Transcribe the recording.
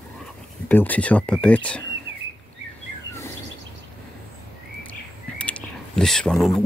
Built it up a bit. This one